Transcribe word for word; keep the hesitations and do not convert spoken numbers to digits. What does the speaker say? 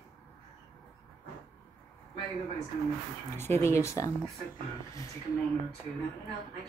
Maddie, nobody's gonna make you drink. Si Rio sa amo. Sit down. Take a moment or two. No, no, I